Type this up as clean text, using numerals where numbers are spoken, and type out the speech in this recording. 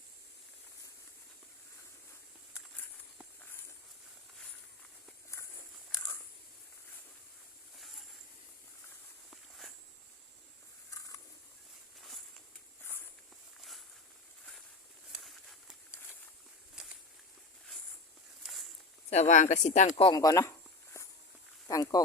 สว่างก็สิตั้งกล้องก่อนเนาะ ตั้งกล้อง